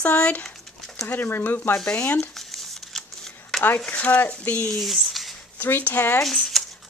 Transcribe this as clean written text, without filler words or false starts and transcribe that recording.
Side, go ahead and remove my band. I cut these 3 tags.